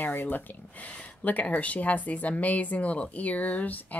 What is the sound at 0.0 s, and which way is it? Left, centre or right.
Speech, left.